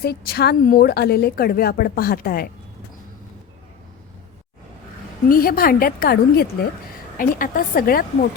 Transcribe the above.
छान मोड आलेले कडवे आपण पाहताय. मी हे भांड्यात काढून घेतलेत आणि आता सगळ्यात मोठा.